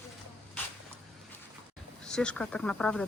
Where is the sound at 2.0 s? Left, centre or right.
Centre.